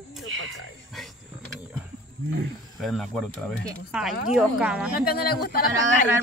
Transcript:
Ay, Dios mío. Pero me acuerdo otra vez. Ay, Dios, cama. No, que no le gusta la pacaya.